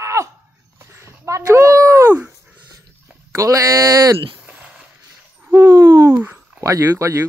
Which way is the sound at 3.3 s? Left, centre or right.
Right.